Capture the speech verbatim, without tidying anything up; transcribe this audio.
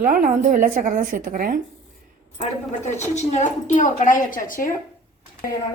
நான் வந்து வெள்ளை சக்கரை தான் சேர்த்துக்கிறேன். அடுப்பு பற்ற வச்சு சின்னதாக குட்டியாக ஒரு கடாய் வச்சாச்சு. நல்லா.